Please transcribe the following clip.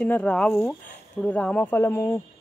రావు. ఇప్పుడు రామఫలము.